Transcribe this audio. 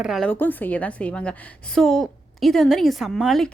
அளவுக்கும் செய்ய தான் செய்வாங்க. ஸோ இதை வந்து நீங்கள் சமாளிக்க.